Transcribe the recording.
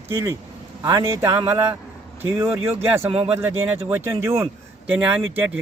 केली आणि ते आम्हाला ठेवीवर योग्य असं मोबदला देण्याचं वचन देऊन त्यांनी आम्ही त्या ठिकाणी.